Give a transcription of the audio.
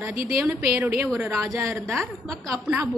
அதிதேவ்னு பேருடைய ஒரு ராஜா இருந்தார். வக் அப்னா.